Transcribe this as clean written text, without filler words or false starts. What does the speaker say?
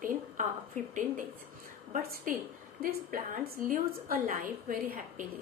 15 days. But still, this plant lives a life very happily.